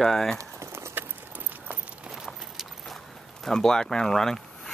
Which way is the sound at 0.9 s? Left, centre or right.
Right.